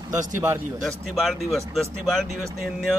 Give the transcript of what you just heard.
10થી 12 દિવસ. 10થી 12 દિવસ. 10થી 12 દિવસની અંદર.